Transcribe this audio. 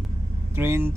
Train.